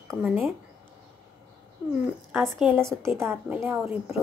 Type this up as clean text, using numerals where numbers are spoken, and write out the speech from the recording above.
ಮನೆ. ಹಾಸಿಗೆ ಎಲ್ಲ ಸುತ್ತಿದ್ದಾದಮೇಲೆ ಅವರಿಬ್ಬರು.